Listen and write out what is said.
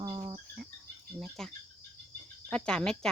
ดนะ หันก่อเจ้า ป้อจ๋าแม่จ๋